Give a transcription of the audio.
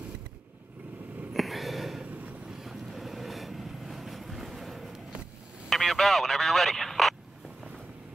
Give me a bell whenever you're ready.